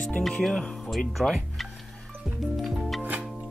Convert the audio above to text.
Thing here for it dry.